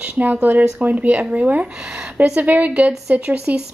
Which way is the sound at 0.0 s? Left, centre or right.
Right.